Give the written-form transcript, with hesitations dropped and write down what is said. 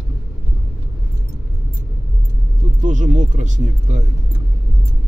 Тут тоже мокро, снег тает.